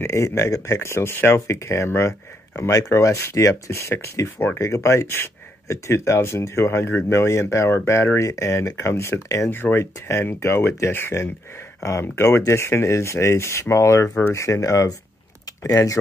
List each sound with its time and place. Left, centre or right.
0.0 s speech: left
7.1 s speech: left
9.5 s speech: left
9.9 s speech: left
14.0 s speech: left
14.3 s speech: left